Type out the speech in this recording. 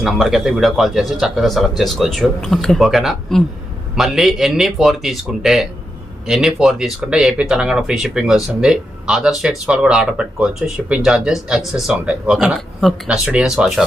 నంబర్కి అయితే video call చేసి చక్కగా సెలెక్ట్ చేసుకోవచ్చు. ఓకేనా? మళ్ళీ ఎన్ని ఫోర్ తీసుకుంటే AP Telangana free shipping వస్తుంది. అదర్ స్టేట్స్ వాళ్ళు కూడా ఆర్డర్ పెట్టుకోవచ్చు. Shipping charges excess ఉంటాయి. ఓకేనా? Okay. Next designs watch.